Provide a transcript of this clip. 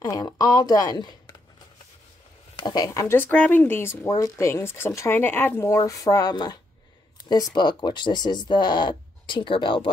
I am all done. Okay, I'm just grabbing these word things because I'm trying to add more from this book, which this is the Tinkerbelle book.